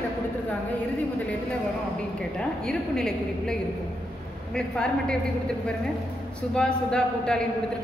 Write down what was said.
கொடுத்துருக்காங்க. இறுதி முதல் எதில் வரும் அப்படின்னு கேட்டால் இருப்பு நிலை குறிப்பில் இருக்கும். உங்களுக்கு ஃபார்மேட்டை எப்படி கொடுத்துருக்கு பாருங்க. சுபா சுதா கூட்டாளின்னு கொடுத்துருக்கு.